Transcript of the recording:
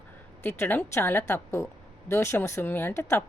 తిట్టడం చాలా తప్పు. దోషము సుమ్మి అంటే తప్పు.